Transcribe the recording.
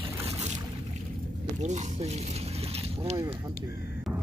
What is this thing? What am I even hunting?